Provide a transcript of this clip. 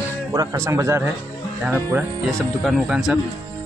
पूरा खरसांग बाजार है यहाँ पे पूरा, ये सब दुकान वुकान सब।